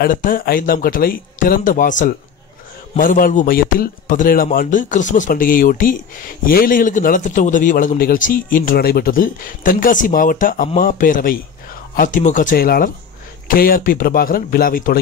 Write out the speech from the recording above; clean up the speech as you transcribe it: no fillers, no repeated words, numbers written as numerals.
அடுத்த ஐந்தாம் கட்டளை திறந்த வாசல் மறுவாழ்வு மையத்தில் 17ஆம் ஆண்டு கிறிஸ்துமஸ் பண்டிகையொட்டி ஏழைகளுக்கு நலத்திட்ட உதவி வழங்கும் நிகழ்ச்சி இன்று நடைபெற்றது. தென்காசி மாவட்ட அம்மா பேரவை அதிமுக செயலாளர் KRP Prabhakaran விழாவை தொடங்கி.